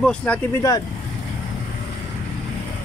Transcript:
Boss Natividad.